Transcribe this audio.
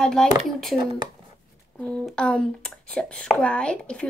I'd like you to subscribe if you